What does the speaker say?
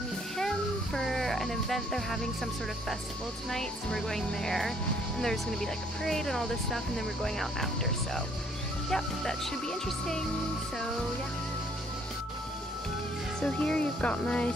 Meet him for an event. They're having some sort of festival tonight, so we're going there, and there's gonna be like a parade and all this stuff, and then we're going out after, so yep, that should be interesting. So yeah. So here you've got my